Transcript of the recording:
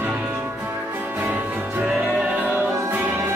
And he tells me.